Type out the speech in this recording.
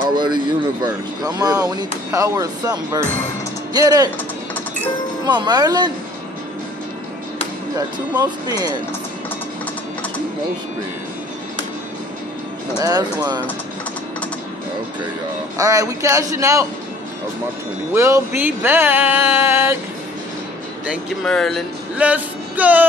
Power of the universe. Come on, we need the power of something, verse. Get it. Come on, Merlin. We got two more spins. Two more spins. Come on, Last one. Okay, y'all. All right, we cashing out. That was my 20. We'll be back. Thank you, Merlin. Let's go.